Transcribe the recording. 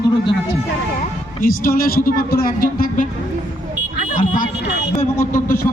অনুরোধ জানাচ্ছি। স্টলে শুধুমাত্র একজন থাকবেন আর বাকি এবং অত্যন্ত।